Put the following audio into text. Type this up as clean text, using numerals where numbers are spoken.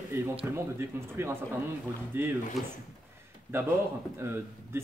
Et éventuellement de déconstruire un certain nombre d'idées reçues. D'abord, des